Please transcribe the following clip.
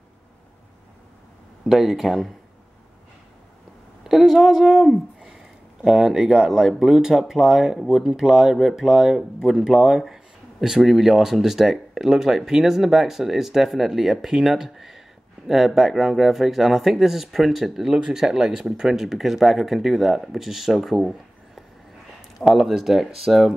There you can. It is awesome! And you got like blue top ply, wooden ply, red ply, wooden ply. It's really, really awesome, this deck. It looks like peanuts in the back, so it's definitely a peanut background graphics. And I think this is printed. It looks exactly like it's been printed because Bahco can do that, which is so cool. I love this deck. So